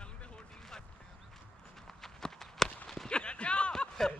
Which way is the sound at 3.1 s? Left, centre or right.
Left.